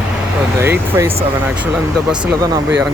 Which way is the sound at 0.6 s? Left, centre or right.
Centre.